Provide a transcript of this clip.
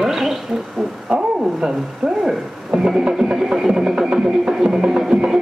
Oh, the bird.